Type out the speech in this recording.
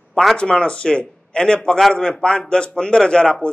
5 માણસ છે, એને પગાર તમે 5, 10, 15 હજાર આપો.